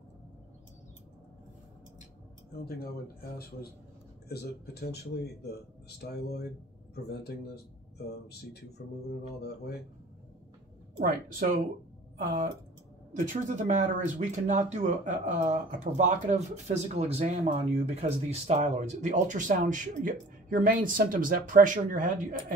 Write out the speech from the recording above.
The only thing I would ask was, is it potentially the styloid preventing the C2 from moving at all that way? Right. So the truth of the matter is we cannot do a provocative physical exam on you because of these styloids. The ultrasound, your main symptom is that pressure in your head.